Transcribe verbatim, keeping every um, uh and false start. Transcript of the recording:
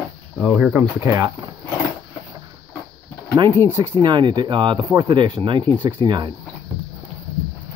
Oh, here comes the cat. nineteen sixty-nine, uh, the fourth edition, nineteen sixty-nine.